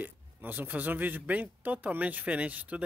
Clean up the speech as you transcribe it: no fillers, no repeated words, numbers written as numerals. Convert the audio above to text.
Nós vamos fazer um vídeo bem totalmente diferente de tudo.